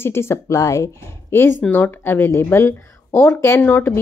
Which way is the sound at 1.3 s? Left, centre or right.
Left.